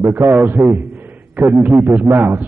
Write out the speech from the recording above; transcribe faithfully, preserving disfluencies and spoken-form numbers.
Because he couldn't keep his mouth.